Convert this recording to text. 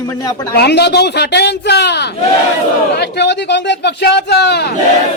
म्हणणे आपण रामदास भाऊ साठे यांचा, राष्ट्रवादी काँग्रेस पक्षाचा.